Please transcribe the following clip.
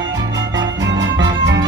(no speech)